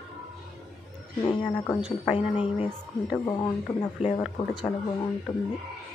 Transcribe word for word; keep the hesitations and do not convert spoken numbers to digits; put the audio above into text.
నెయ్యి అలా కొంచెం పైన నెయ్యి వేసుకుంటే బాగుంటుంది, ఆ ఫ్లేవర్ కూడా చాలా బాగుంటుంది.